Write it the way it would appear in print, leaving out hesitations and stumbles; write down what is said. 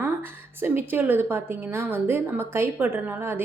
So மிச்சம் உள்ளது பார்த்திங்கன்னா வந்து நம்ம கைப்படுறனால அதே.